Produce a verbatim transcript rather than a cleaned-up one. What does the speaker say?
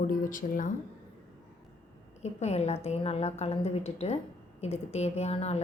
மூடி வச்சிடலாம். இப்போ எல்லாத்தையும் நல்லா கலந்து விட்டுட்டு இதுக்கு தேவையான அளவு.